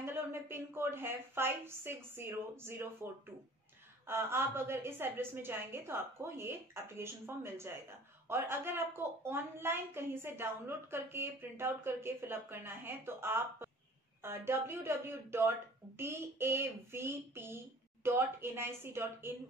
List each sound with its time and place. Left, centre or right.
0.0 s a woman's voice: right
4.1 s a woman's voice: right